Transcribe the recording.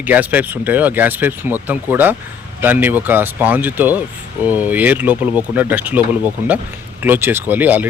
Gas pipes ఉంటాయో ఆ gas pipes మొత్తం కూడా దాన్ని ఒక స్పాంజ్తో ఎయిర్ లోపల పోకుండా, డస్ట్ లోపల పోకుండా క్లోజ్ చేసుకోవాలి. ఆల్రెడీ.